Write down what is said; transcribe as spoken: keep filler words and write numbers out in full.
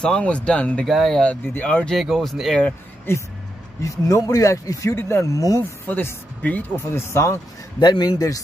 Song was done, the guy, uh, the, the R J goes in the air. If, if nobody actually, if you did not move for this beat or for this song, that means there's